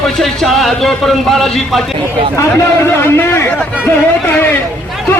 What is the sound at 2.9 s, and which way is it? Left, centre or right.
Speech, left.